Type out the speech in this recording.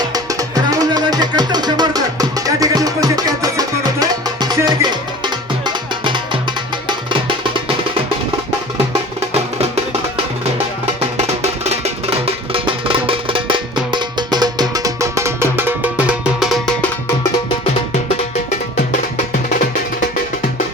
राहुल दादांचे कट्टर समर्थक या ठिकाणी उपस्थित, त्यांचा सन्मान होतोय. शेळके.